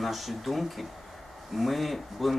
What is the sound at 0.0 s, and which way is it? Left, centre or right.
Speech, centre.